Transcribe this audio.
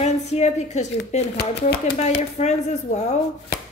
Friends here because you've been heartbroken by your friends as well.